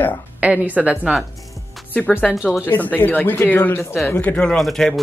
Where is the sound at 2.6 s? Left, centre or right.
Left.